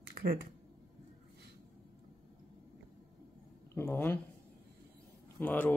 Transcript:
Cred. Bun. Mărul.